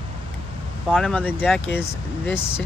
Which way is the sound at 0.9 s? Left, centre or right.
Centre.